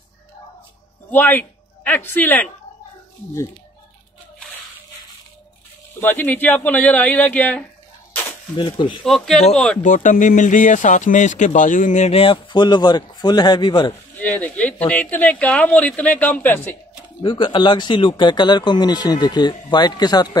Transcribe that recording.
White excellent जी। तो बाजी नीचे आपको नजर आ ही रहा क्या है? बिल्कुल। Okay report. Bottom भी मिल रही है, साथ में इसके बाजू भी मिल रहे हैं, full work, full heavy work. ये देखिए इतने इतने काम और इतने कम पैसे, बिल्कुल अलग सी लुक है। कलर कॉम्बिनेशन देखिए, व्हाइट के साथ।